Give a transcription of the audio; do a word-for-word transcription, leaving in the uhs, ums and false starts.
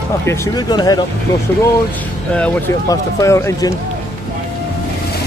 Okay, so we're going to head up across the road, uh, once we get past the fire engine.